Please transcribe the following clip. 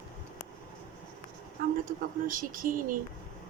আমরা তো কখনো শিখিনি।